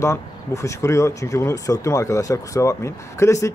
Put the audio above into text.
Bu fışkırıyor çünkü bunu söktüm arkadaşlar, kusura bakmayın. Klasik.